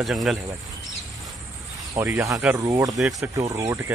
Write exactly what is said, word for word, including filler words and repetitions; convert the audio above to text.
जंगल है भाई। और यहाँ का रोड देख सकते हो, रोड।